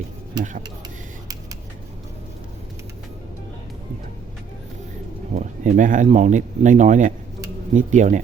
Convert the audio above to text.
นะครับ เห็นไหมครับมองนิดน้อยๆเนี่ย นิดเดียวเนี่ย